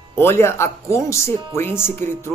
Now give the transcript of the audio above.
Olha a consequência que ele trouxe.